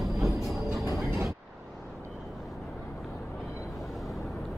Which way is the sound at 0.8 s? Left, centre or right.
Right.